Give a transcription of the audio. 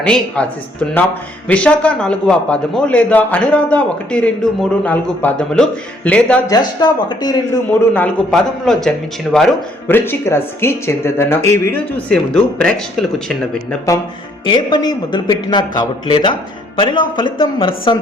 అని ఆశిస్తున్నాం. విశాఖ 4వ పాదము లేదా అనురాధ 1 2 3 4 పాదములు లేదా జ్యేష్ఠ 1 2 3 4 పాదములో జన్మించిన వారు వృశ్చిక రాశికి చెందదను. ఈ వీడియో చూసే ముందు ప్రేక్షకులకు చిన్న విన్నపం. ఏ పని మొదలుపెట్టినా కావట్లేదా? పనిలో ఫలితం మనస్సంతృప్తి.